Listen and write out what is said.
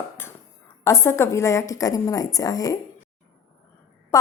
असं कवीला या ठिकाणी म्हणायचे आहे.